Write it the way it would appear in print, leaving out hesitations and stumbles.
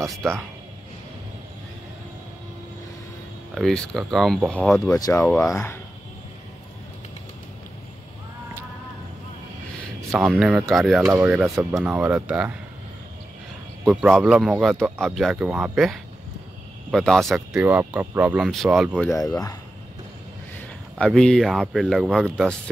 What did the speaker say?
रास्ता। अभी इसका काम बहुत बचा हुआ है। सामने में कार्यालय वगैरह सब बना हुआ रहता है। कोई प्रॉब्लम होगा तो आप जाके वहाँ पे बता सकते हो, आपका प्रॉब्लम सॉल्व हो जाएगा। अभी यहाँ पे लगभग 10 से